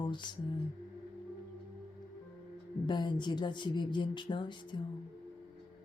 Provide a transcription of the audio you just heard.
Będzie dla Ciebie wdzięcznością.